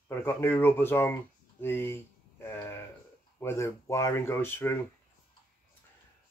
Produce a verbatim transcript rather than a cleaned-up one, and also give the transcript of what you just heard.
But I've got new rubbers on the uh, where the wiring goes through.